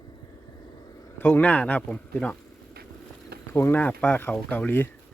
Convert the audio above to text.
ทุ่งหน้านะครับผมพี่น้อง ทุ่งหน้าป่าเขาเกาหลี